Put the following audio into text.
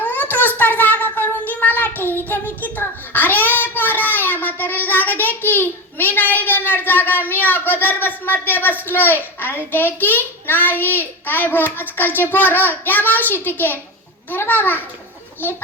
उतरूस तर जागा करून दी मला, ठेवी ते मी तिथं. अरे पोरा, या म्हातारीला जागा दे की. मी नाही देणार जागा, मी अगोदर बसमध्ये बसलोय. अरे दे की. नाही. काय भो आजकालचे पोरं. द्या मावशी तिकीट. धर बाबा. लय.